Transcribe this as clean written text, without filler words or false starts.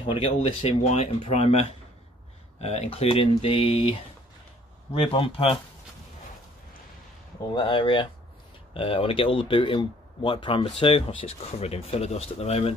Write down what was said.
I want to get all this in white and primer, including the rear bumper, all that area. I want to get all the boot in white primer too. Obviously it's covered in filler dust at the moment.